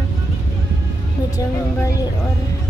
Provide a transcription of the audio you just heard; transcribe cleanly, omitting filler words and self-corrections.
बजरंगबली और।